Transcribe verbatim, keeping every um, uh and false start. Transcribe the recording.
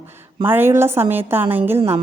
മഴയുള്ള സമയത്താണെങ്കിൽ.